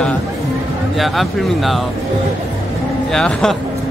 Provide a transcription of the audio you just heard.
Yeah, I'm filming now. Yeah.